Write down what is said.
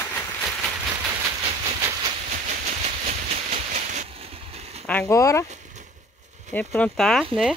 Agora é plantar, né?